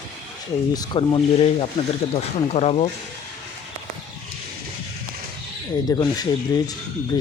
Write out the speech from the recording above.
সেই ইস্কন মন্দিরেই আপনাদেরকে দর্শন করাবো। এই দেখুন সেই ব্রিজ।